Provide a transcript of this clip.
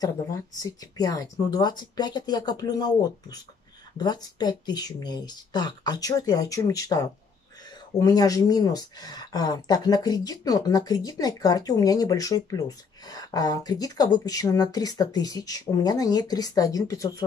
25. Ну, 25 это я коплю на отпуск. 25 тысяч у меня есть. Так, а что это я, о чем мечтаю? У меня же минус. Так, на кредитной карте у меня небольшой плюс. Кредитка выпущена на 300 тысяч. У меня на ней 301 540.